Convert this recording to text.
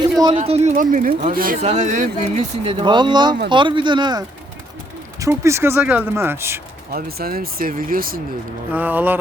Bütün mahalle tanıyor lan beni. Abi ben sana dedim ünlüsün dedim. Vallahi harbiden ha. Çok pis gaza geldim ha. Şş. Abi sen hem seviliyorsun diyordum abi. Ha, Allah.